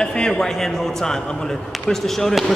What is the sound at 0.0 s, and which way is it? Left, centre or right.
Speech, centre.